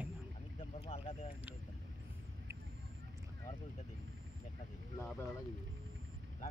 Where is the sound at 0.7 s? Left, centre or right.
Left.